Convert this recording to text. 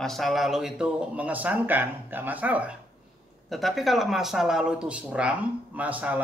Masa lalu itu mengesankan, nggak masalah. Tetapi kalau masa lalu itu suram, masa